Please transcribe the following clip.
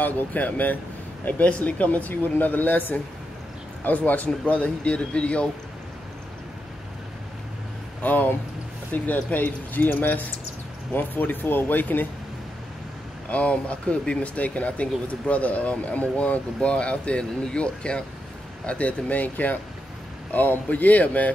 Chicago camp, man. And basically coming to you with another lesson. I was watching the brother, he did a video. I think that page is GMS 144 Awakening. I could be mistaken. I think it was the brother Amawan Gabar out there in the New York camp, out there at the main camp. But yeah, man.